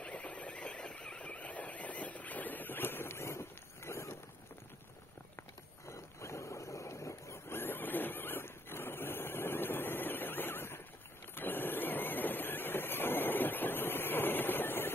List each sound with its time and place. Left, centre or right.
0.0 s horse: left
5.9 s boat: left
7.4 s vehicle: left
11.3 s printer: left